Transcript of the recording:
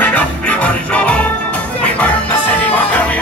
Up me hearty yo ho. We burned the city.